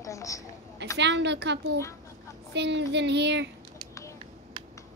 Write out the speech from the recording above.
I found a couple things in here.